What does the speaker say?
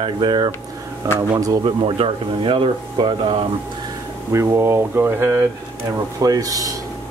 There. One's a little bit more darker than the other, but we will go ahead and replace.